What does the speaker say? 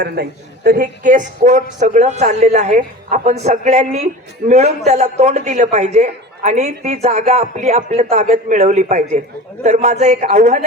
नाही. तर हे केस कोर्ट सगळं चाललेलं आहे. आपण सगळ्यांनी मिळून त्याला तोंड दिलं पाहिजे आणि ती जागा आपली आपल्या ताब्यात मिळवली पाहिजे. तर माझं एक आव्हान.